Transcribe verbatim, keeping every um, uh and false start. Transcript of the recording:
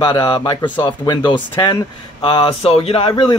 About uh, Microsoft Windows ten. Uh, so, you know, I really